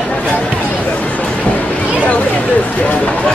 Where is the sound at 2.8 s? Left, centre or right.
Left.